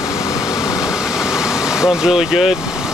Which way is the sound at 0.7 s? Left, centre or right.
Centre.